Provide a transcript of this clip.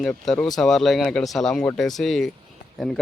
చెప్తారు. సవార్లు కానీ ఇక్కడ సలాం కొట్టేసి వెనక.